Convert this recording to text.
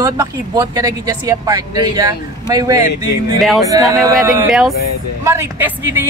Makibot ka na gid siya partner niya. May wedding. Bells na, may wedding bells. Marites gini.